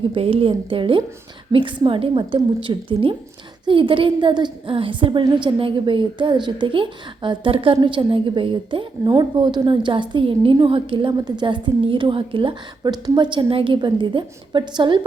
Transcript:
ಬೇಯಲಿ ಅಂತೇಳಿ ಮಿಕ್ಸ್ ಮಾಡಿ ಮತ್ತೆ ಮುಚ್ಚಿಡ್ತೀನಿ. ಸೊ ಇದರಿಂದ ಅದು ಹೆಸರುಬೇಳೆನೂ ಚೆನ್ನಾಗಿ ಬೇಯುತ್ತೆ, ಅದ್ರ ಜೊತೆಗೆ ತರಕಾರಿನೂ ಚೆನ್ನಾಗಿ ಬೇಯುತ್ತೆ. ನೋಡ್ಬೋದು, ನಾನು ಜಾಸ್ತಿ ಎಣ್ಣೆನೂ ಹಾಕಿಲ್ಲ ಮತ್ತು ಜಾಸ್ತಿ ನೀರು ಹಾಕಿಲ್ಲ, ಬಟ್ ತುಂಬ ಚೆನ್ನಾಗಿ ಬಂದಿದೆ. ಬಟ್ ಸ್ವಲ್ಪ.